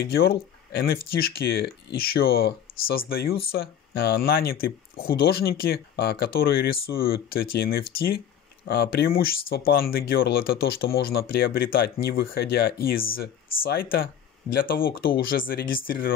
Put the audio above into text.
Girl. NFT-шки еще создаются, наняты художники, которые рисуют эти NFT. Преимущество Panda Girl — это то, что можно приобретать, не выходя из сайта. Для того, кто уже зарегистрирован.